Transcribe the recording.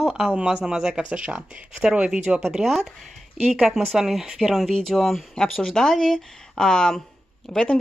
Алмазная мозаика в США. Второе видео подряд. И как мы с вами в первом видео обсуждали, в этом